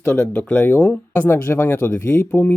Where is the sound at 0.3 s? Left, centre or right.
Centre.